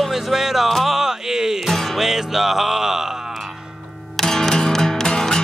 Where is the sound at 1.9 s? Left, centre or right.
Centre.